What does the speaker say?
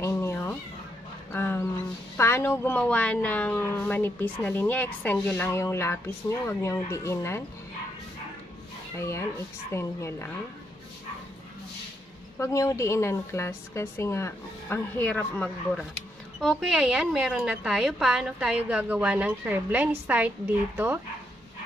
Inyo. Paano gumawa ng manipis na linya? Extend nyo lang yung lapis nyo. Huwag nyo diinan. Ayan, extend nyo lang. Huwag nyo diinan, class, kasi nga ang hirap magbura. Okay, ayan, meron na tayo. Paano tayo gagawa ng curve line? Start dito.